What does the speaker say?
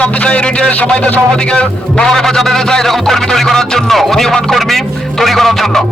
জানতে চাই ইউনিটের সবাইকে সভাপতিকে মোবারকবাদ জানাতে চাই এরকম কর্মী তৈরি করার জন্য, উদীয়মান কর্মী তৈরি করার জন্য।